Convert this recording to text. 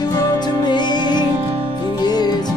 Wrote to me a few years.